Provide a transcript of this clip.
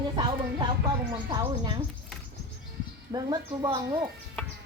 เสาเบิ่งเสาก็เบิ่งเสาหยัง เบิ่งมัดกูบองลูก